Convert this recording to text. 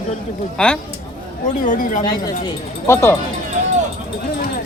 হ্যাঁ, কত?